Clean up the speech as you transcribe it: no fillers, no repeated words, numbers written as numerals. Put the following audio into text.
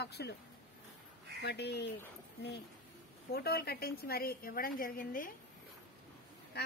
పక్షులు వాటిని ఫోటోలు కట్టించి మరి ఇవ్వడం జరిగింది.